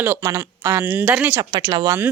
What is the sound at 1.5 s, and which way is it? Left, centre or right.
Speech, right.